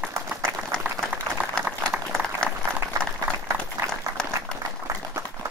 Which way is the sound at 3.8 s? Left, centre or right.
Right.